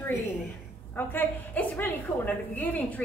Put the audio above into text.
Tree. Okay, it's really cool. Now, the Giving Tree.